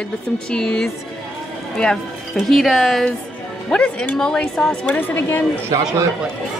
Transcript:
With some cheese. We have fajitas. What is in mole sauce? What is it again? Chocolate.